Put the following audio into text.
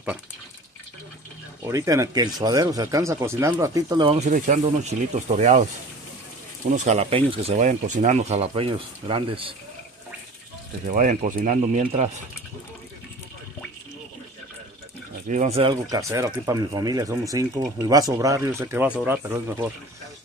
Ahorita en el que el suadero se alcanza a cocinar un ratito, le vamos a ir echando unos chilitos toreados, unos jalapeños que se vayan cocinando, jalapeños grandes que se vayan cocinando mientras. Aquí vamos a hacer algo casero aquí para mi familia, somos 5 y va a sobrar, yo sé que va a sobrar, pero es mejor.